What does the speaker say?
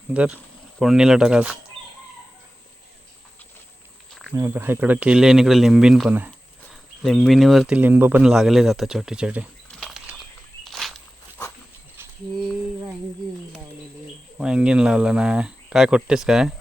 तर फोडणीला टाका. हे बघा, इकडं केले आणि इकडे लिंबीन पण आहे. लिंबिणीवरती लिंब पण लागले जातात छोटे छोटे. ही वांगी लावलेली. वांगीन लावलं ना. काय खोटतेस काय?